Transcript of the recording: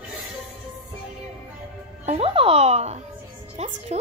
Oh, that's cool.